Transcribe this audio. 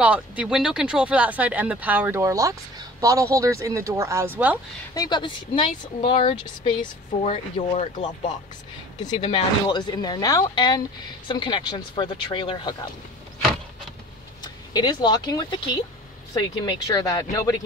Got the window control for that side and the power door locks, bottle holders in the door as well. And you've got this nice large space for your glove box. You can see the manual is in there now and some connections for the trailer hookup. It is locking with the key, so you can make sure that nobody can